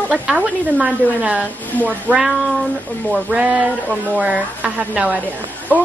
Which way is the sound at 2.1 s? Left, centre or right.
Left.